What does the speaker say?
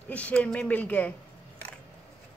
इस शेप में मिल गया है।